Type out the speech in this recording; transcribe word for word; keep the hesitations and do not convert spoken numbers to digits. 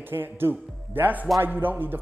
Can't do. That's why you don't need to.